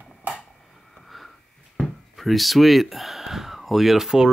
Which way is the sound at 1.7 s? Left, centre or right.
Centre.